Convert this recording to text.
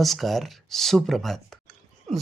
नमस्कार, सुप्रभात.